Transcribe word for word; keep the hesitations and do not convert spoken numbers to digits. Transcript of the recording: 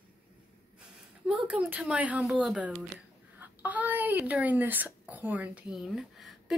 Welcome to my humble abode. I, during this quarantine, been